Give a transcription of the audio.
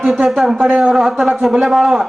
ತೀರ್ಥ ಕಡೆಯವರು 10 ಲಕ್ಷ ಬೆಲೆ ಬಾಳುವ.